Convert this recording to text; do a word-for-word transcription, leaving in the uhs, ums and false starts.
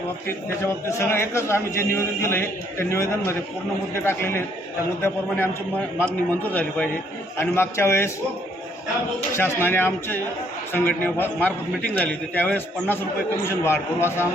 बाबतीत त्याच्या बाबतीत सगळं एकच आम्ही जे निवेदन दिलं आहे त्या निवेदनमध्ये पूर्ण मुद्दे टाकलेले आहेत. त्या मुद्द्याप्रमाणे आमची मा- मागणी मंजूर झाली पाहिजे. आणि मागच्या वेळेस शासनाने आमचे संघटनेमार्फत मिटिंग झाली होती, त्यावेळेस पन्नास रुपये कमिशन वाढ करू असं.